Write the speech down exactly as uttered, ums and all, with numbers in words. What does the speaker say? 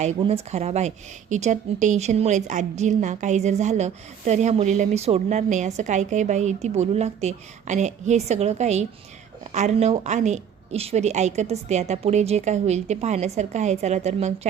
ऐकूनच खराब आहे, हिच्या टेन्शनमुळेच आजींना काही जर झालं तर ह्या मुलीला मी सोडणार नाही, असं काही काही बाई ती बोलू लागते. आणि हे सगळं काही अर्णव आणि ईश्वरी ऐकत असते. आता पुढे जे काय होईल ते पाहण्यासारखं आहे. चला तर मग.